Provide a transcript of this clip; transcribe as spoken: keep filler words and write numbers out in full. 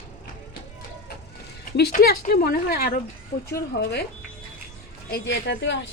বৃষ্টি আসলে মনে হয় আরো প্রচুর হবে। এই যে এটাতেও।